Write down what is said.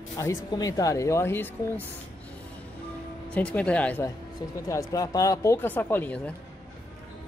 Arrisco o comentário. Eu arrisco uns R$ 150, vai. R$ 150 para poucas sacolinhas, né?